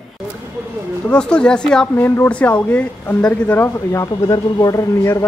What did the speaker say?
तो दोस्तों जैसे ही आप मेन रोड से आओगे अंदर की तरफ, यहाँ पे बदरपुर बॉर्डर नियर।